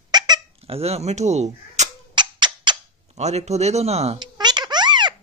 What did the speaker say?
अच्छा मिठू, और एक ठो दे दो ना।